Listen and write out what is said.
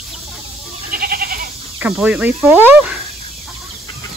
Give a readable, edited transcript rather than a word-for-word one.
Completely full.